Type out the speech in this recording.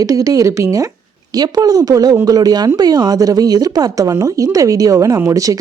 கேட்டுக்கிட்டே இருப்பீங்க. எப்பொழுதும் போல உங்களுடைய அன்பையும் ஆதரவையும் எதிர்பார்த்த வண்ணம் இந்த வீடியோவை நான் முடிச்சுக்கிறேன்.